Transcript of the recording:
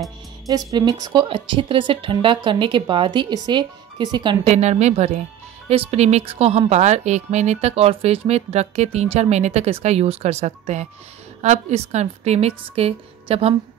इस प्रीमिक्स को अच्छी तरह से ठंडा करने के बाद ही इसे किसी कंटेनर में भरें। इस प्रीमिक्स को हम बाहर 1 महीने तक और फ्रिज में रख के 3-4 महीने तक इसका यूज़ कर सकते हैं। अब इस प्रीमिक्स के जब हम